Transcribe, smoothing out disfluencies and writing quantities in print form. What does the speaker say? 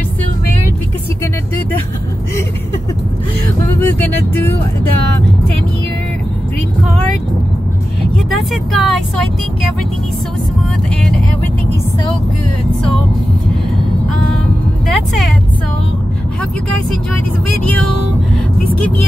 Still married because you're gonna do the we're gonna do the 10-year green card. Yeah, that's it, guys. So I think everything is so smooth and everything is so good. So that's it. So I hope you guys enjoy this video. Please give me